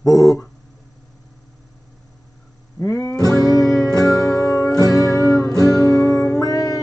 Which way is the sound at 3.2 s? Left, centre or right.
Left.